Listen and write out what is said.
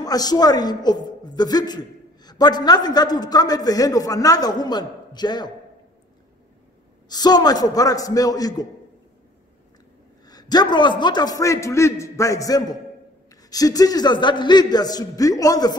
Assuring him of the victory, but nothing that would come at the hand of another woman, Jael. So much for Barak's male ego. Deborah was not afraid to lead by example. She teaches us that leaders should be on the